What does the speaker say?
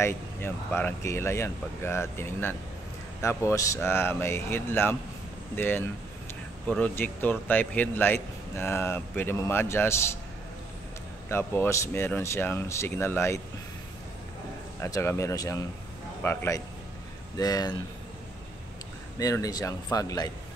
Yan, parang kilay yan pag tiningnan. Tapos may headlamp, then projector type headlight na pwede mo ma-adjust. Tapos meron siyang signal light at saka meron siyang park light. Then meron din siyang fog light.